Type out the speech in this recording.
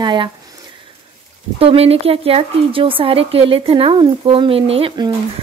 आया। तो मैंने क्या किया कि जो सारे केले थे ना उनको मैंने